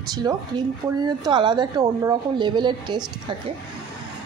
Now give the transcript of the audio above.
ছিল। ক্রিম পনিরের তো আলাদা একটা অন্যরকম লেভেলের টেস্ট থাকে।